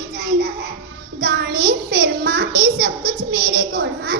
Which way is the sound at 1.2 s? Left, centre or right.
Right.